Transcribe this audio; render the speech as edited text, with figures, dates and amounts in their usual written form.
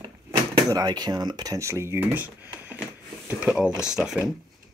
that I can potentially use to put all this stuff in.